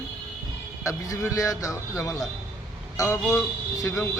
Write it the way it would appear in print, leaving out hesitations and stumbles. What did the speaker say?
আর BJP লিয়ে ঝামেলা। আমার বউ সিপিএম।